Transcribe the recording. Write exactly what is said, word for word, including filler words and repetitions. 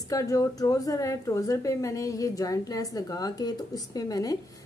इसका जो ट्राउज़र है, ट्राउज़र पे मैंने ये जॉइंट लेस लगा के तो इस पे मैंने।